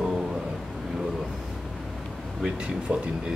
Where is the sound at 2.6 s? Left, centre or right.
Right.